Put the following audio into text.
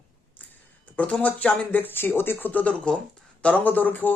প্রথম হচ্ছে আমি দেখছি অতি ক্ষুদ্র দৈর্ঘ্য, তরঙ্গ দৈর্ঘ্য।